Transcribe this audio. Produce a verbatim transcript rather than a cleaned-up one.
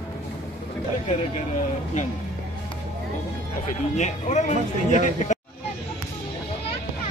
Gara-gara ngan. Oke, dinyek orang mas dinyek.